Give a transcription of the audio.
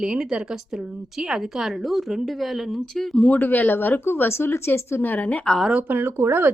లేని దరఖాస్తుల నుంచి అధికారులు 2000 నుంచి 3000 వరకు వసూలు చేస్తున్నారనే ఆరోపణలు కూడా.